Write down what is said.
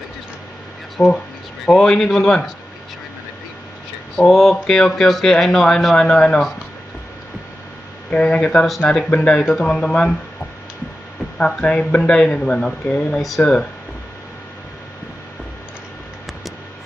Oh, ini teman-teman. Oke, I know. Kayaknya kita harus narik benda itu teman-teman. Pakai benda ini teman. Oke, nice.